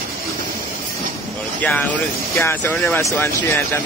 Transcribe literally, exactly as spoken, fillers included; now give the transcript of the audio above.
You can't, you can't say we never saw one train in Jamaica.